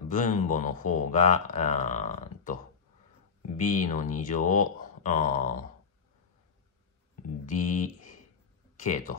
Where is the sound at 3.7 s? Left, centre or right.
Centre.